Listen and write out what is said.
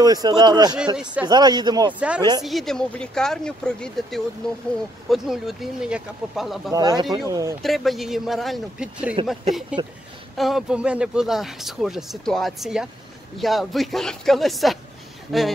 Да. Подружилися. І зараз їдемо. Зараз їдемо в лікарню провідати одну людину, яка попала в аварію. Треба її морально підтримати. Бо в мене була схожа ситуація. Я викарабкалася.